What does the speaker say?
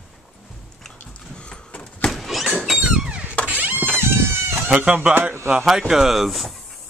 Here come back the hikers.